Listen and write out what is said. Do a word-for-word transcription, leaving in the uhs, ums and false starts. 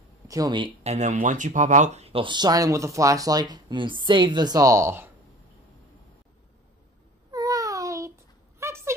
Kill me, and then once you pop out, you'll shine him with a flashlight and then save us all. Right. Actually,